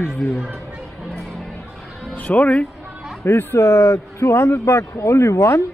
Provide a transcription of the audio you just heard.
Diyor. Sorry. It's 200 baht only one.